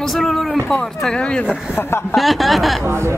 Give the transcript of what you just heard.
Solo loro in porta, capito?